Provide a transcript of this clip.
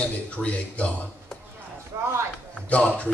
It create God. Right. And God created.